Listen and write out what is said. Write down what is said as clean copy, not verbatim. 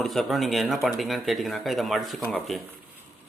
முடிச்ச அப்புறம் நீங்கள் என்ன பண்ணுறீங்கன்னு கேட்டிங்கனாக்கா இதை மடிச்சுக்கோங்க அப்படியே.